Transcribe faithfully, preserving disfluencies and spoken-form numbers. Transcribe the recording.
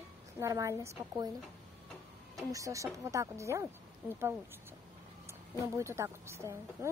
Нормально, спокойно. Потому что, чтобы вот так вот сделать, не получится. Но будет вот так вот постоянно. Ну,